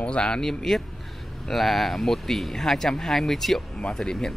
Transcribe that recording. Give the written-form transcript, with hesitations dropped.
Có giá niêm yết là 1 tỷ 220 triệu mà thời điểm hiện.